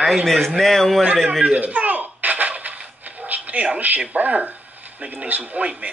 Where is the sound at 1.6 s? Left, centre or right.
Right.